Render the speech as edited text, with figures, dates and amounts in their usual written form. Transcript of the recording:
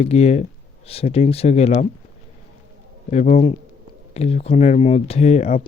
গিয়ে সেটিংসে গেলাম এবং কিছুক্ষণের মধ্যেই।